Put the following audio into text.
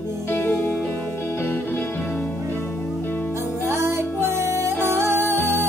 Me. I'm right where I